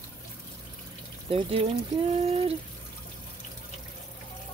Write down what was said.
They're doing good.